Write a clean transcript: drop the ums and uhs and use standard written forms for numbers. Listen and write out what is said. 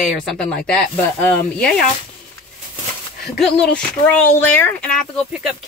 or something like that. But yeah, y'all. Good little stroll there. And I have to go pick up